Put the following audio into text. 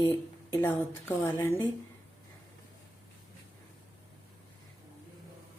ఇలా ఒత్తుకోవాలండి.